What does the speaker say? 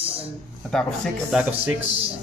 Attack of 6. Attack of 6.